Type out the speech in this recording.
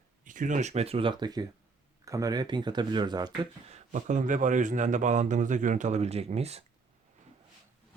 213 metre uzaktaki kameraya ping atabiliyoruz artık. Bakalım web arayüzünden de bağlandığımızda görüntü alabilecek miyiz?